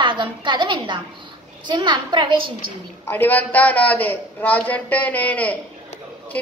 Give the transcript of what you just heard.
భాగం కథ విందాం. సింహం ప్రవేశించింది. అడివంతా నాదే, రాజంటే నేనే.